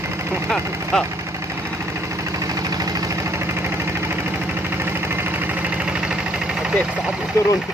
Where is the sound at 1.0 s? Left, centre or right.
Right.